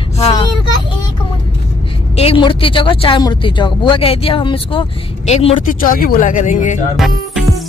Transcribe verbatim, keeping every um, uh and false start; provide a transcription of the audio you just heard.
हाँ। शेर का एक मूर्ति, एक मूर्ति चौक और चार मूर्ति चौक। बुआ कह दिया हम इसको एक मूर्ति चौक ही बोला करेंगे। चार।